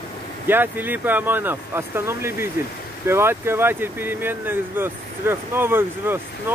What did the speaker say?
Я Филипп Романов, астроном-любитель, первооткрыватель переменных звезд, сверхновых звезд.